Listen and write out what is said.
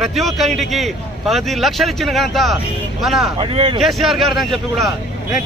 ప్రతి ఒక్క ఇంటికి 10 లక్షలు ఇచ్చిన ఘనత మన కేసీఆర్ గారిని అని చెప్పి కూడా నేను.